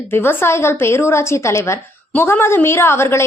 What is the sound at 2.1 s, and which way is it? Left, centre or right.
A woman's voice, left.